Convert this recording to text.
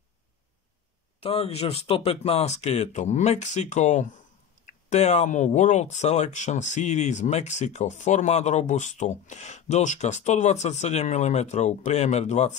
Takže v 115 je to Mexiko, Teamo World Selection Series Mexico, formát Robusto, dĺžka 127 mm, priemer.